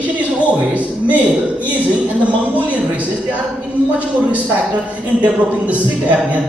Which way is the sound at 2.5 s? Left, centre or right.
Right.